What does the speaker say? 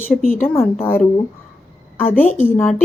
పీఠం అంటారు. అదే ఈనాటి.